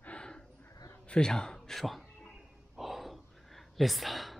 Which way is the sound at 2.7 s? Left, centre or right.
Centre.